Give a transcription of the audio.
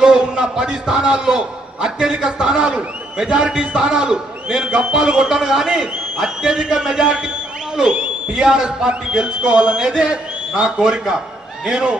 ఉన్న 10 స్థానాల్లో అత్యధిక స్థానాలు, మెజారిటీ స్థానాలు, నేను గప్పాలు కొట్టను కానీ అత్యధిక మెజారిటీ స్థానాలు టిఆర్ఎస్ పార్టీ గెలుచుకోవాలనేదే నా కోరిక. నేను.